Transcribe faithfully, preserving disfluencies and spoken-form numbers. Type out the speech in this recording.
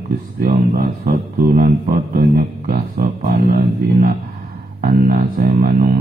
Gusti Allah. Satu lan padha nyegah sapa alladzina annasa manung.